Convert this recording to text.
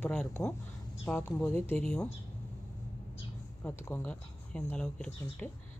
சூப்பராக இருக்கும். பார்க்கும்போதே தெரியும், பார்த்துக்கோங்க எந்த அளவுக்கு இருக்குன்ட்டு.